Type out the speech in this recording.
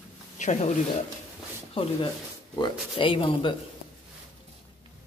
Trey, hold it up. Hold it up. What? The Avon book.